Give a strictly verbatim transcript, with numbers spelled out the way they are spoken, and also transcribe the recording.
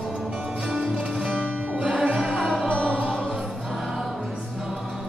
Where have all the flowers gone?